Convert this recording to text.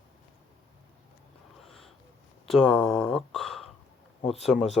Так. Оце ми.